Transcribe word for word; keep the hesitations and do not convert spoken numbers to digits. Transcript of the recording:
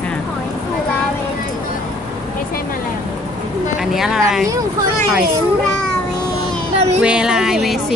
อ่ะ หอยสุราเว ไม่ใช่แมลง อันนี้อะไร แบบนี้หนูเคย หอย เห็น เวลายเว